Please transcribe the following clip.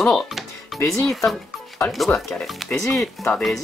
そのベジータ、あれどこだっけ、あれベジータ。